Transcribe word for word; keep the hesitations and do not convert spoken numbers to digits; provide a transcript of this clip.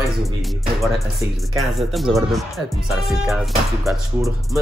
Mais um vídeo, agora a sair de casa. Estamos agora mesmo a começar a sair de casa. Está aqui um bocado escuro, mas